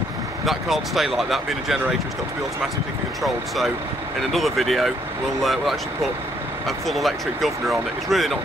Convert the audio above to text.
That can't stay like that, being a generator, it's got to be automatically controlled. So in another video, we'll actually put a full electric governor on it. It's really not